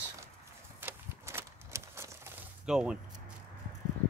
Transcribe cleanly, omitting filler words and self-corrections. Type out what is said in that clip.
Going.